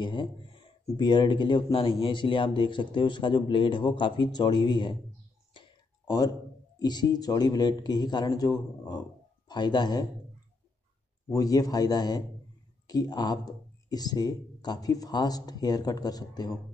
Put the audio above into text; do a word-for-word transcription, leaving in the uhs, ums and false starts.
है, बियर्ड के लिए उतना नहीं है। इसीलिए आप देख सकते हो इसका जो ब्लेड है वो काफ़ी चौड़ी भी है। और इसी चौड़ी ब्लेड के ही कारण जो फ़ायदा है वो ये फ़ायदा है कि आप इससे काफ़ी fast hair cut कर सकते हो।